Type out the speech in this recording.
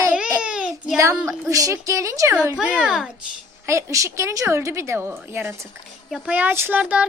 Evet. Işık gelince öldü. Yapay ağaç. Hayır, ışık gelince öldü bir de o yaratık. Yapay ağaçlarda.